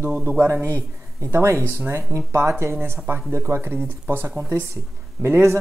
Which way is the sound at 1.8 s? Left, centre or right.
Right.